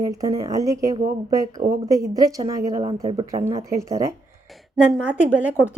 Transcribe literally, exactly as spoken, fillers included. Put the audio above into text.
ಹೇಳ್ತಾನೆ. ಅಲ್ಲಿಗೆ ಹೋಗ್ಬೇಕು, ಹೋಗದೆ ಇದ್ದರೆ ಚೆನ್ನಾಗಿರಲ್ಲ ಅಂತ ಹೇಳ್ಬಿಟ್ಟು ರಂಗನಾಥ್ ಹೇಳ್ತಾರೆ. ನನ್ನ ಮಾತಿಗೆ ಬೆಲೆ ಕೊಡ್ತೀಯ.